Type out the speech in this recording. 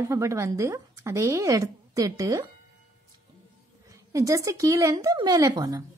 Alphabet வந்து அதே எடுத்துட்டு ஜஸ்ட் கீழேருந்து மேலே போகணும்.